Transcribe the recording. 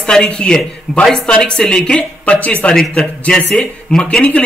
तारीख ही है, 22 तारीख से लेके 25 तारीख तक। जैसे मैकेनिकल।